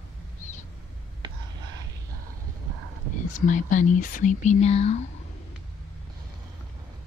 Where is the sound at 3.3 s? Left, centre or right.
Left.